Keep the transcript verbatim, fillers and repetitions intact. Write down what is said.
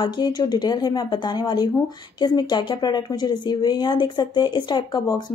आगे जो डिटेल है मैं बताने वाली हूँ कि इसमें क्या क्या प्रोडक्ट मुझे रिसीव हुए हैं। यहाँ देख सकते हैं इस टाइप का बॉक्स।